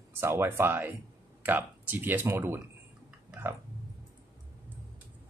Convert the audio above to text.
เสา Wi-Fi กับ GPS module นะครับ